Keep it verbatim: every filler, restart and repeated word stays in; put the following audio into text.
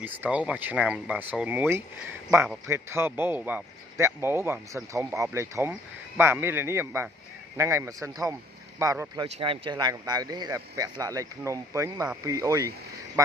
Visto បាទឆ្នាំបាទសូន្យមួយបាទប្រភេទ Turbo បាទតាក់បូបាទម៉ាស៊ីនធំប្រអប់លេខធំបាទ Millennium បាទហ្នឹងហើយម៉ាស៊ីនធំបាទរត់ផ្លូវឆ្ងាយមិនចេះឡើងកម្ដៅទេដែលពាក់ស្លាកលេខភ្នំពេញបាទពីរអុយ។